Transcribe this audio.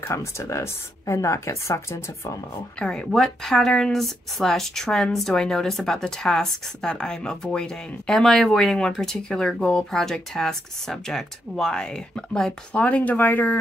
Comes to this and not get sucked into FOMO. All right, what patterns slash trends do I notice about the tasks that I'm avoiding? Am I avoiding one particular goal, project, task, subject? Why? My plotting divider.